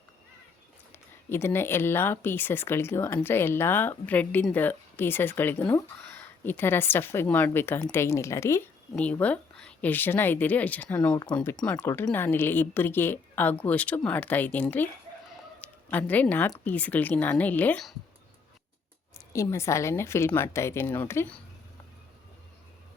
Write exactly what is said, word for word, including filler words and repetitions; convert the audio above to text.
ಇದನ್ನು ಎಲ್ಲ ಪೀಸಸ್ಗಳಿಗೂ, ಅಂದರೆ ಎಲ್ಲ ಬ್ರೆಡ್ಡಿಂದ ಪೀಸಸ್ಗಳಿಗೂ ಈ ಥರ ಸ್ಟಫಿಂಗ್ ಮಾಡಬೇಕಂತ ಏನಿಲ್ಲ ರೀ. ನೀವು ಎಷ್ಟು ಜನ ಇದ್ದೀರಿ ಅಷ್ಟು ಜನ ನೋಡ್ಕೊಂಡ್ಬಿಟ್ಟು ಮಾಡ್ಕೊಳ್ರಿ. ನಾನಿಲ್ಲಿ ಇಬ್ಬರಿಗೆ ಆಗುವಷ್ಟು ಮಾಡ್ತಾಯಿದ್ದೀನಿ ರೀ. ಅಂದರೆ ನಾಲ್ಕು ಪೀಸ್ಗಳಿಗೆ ನಾನು ಇಲ್ಲೇ ಈ ಮಸಾಲೆನ ಫಿಲ್ ಮಾಡ್ತಾಯಿದ್ದೀನಿ ನೋಡಿರಿ.